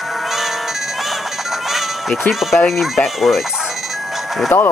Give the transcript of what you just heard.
They keep propelling me backwards. With all the